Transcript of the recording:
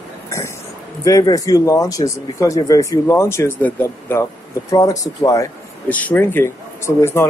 Very, very few launches, and because you have very few launches, the product supply is shrinking, so there's not